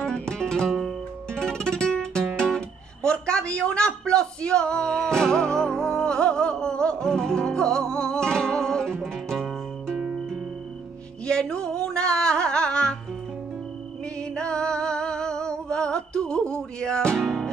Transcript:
Porque había una explosión. Y en una mina de Asturias.